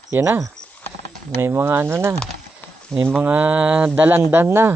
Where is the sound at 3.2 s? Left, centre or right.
Right.